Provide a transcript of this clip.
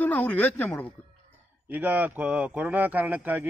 ಅವ್ರು ಯೋಚನೆ ಮಾಡಬೇಕು. ಈಗ ಕೊರೋನಾ ಕಾರಣಕ್ಕಾಗಿ.